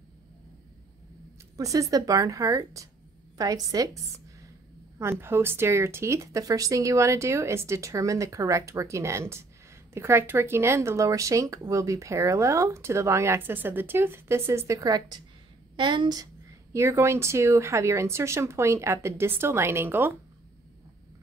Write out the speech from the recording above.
This is the Barnhart 5-6 on posterior teeth. The first thing you want to do is determine the correct working end. The correct working end, the lower shank, will be parallel to the long axis of the tooth. This is the correct end. You're going to have your insertion point at the distal line angle.